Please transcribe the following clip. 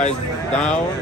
Down.